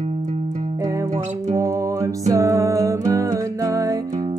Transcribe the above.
And one warm summer night,